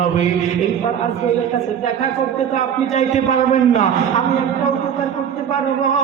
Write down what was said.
হবে। এইবার আজরাইলের কাছে দেখা করতে তো আপনি যাইতে পারবেন না, আমি একটা উপকার করতে পারবো।